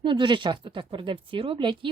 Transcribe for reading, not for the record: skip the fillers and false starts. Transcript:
Ну, дуже часто так продавці роблять. І